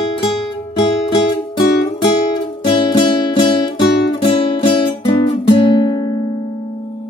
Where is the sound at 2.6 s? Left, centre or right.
Left.